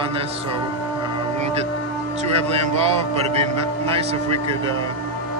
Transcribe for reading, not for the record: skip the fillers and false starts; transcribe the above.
On this, so we won't get too heavily involved, but it'd be nice if we could.